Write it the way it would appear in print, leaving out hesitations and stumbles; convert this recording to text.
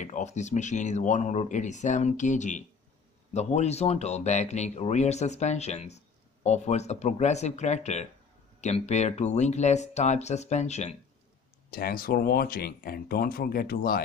Of this machine is 187 kg. The horizontal backlink rear suspensions offers a progressive character compared to linkless type suspension. Thanks for watching and don't forget to like.